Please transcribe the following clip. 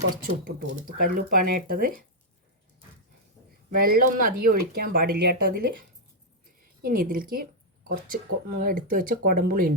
കുറച്ച് ഉപ്പിട്ട് കൊടുത്തു. കല്ലുപ്പാണ് ഇട്ടത്. വെള്ളമൊന്നും അധികം ഒഴിക്കാൻ പാടില്ല കേട്ടോ അതിൽ. ഇനി ഇതിലേക്ക് കുറച്ച് എടുത്ത് വെച്ച കുടംപുളി ഉണ്ട്.